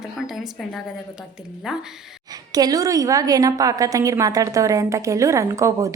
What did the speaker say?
ಮಾತಾಡ್ಕೊಂಡು time spend ಆಗೋದೇ ಗೊತ್ತಾಗ್ತಿರ್ಲಿಲ್ಲ. ಕೆಲವರು ಇವಾಗ ಏನಪ್ಪ ಅಕ್ಕ ತಂಗಿರು ಮಾತಾಡ್ತವ್ರೆ ಅಂತ ಕೆಲವ್ರು ಅನ್ಕೋಬೋದು.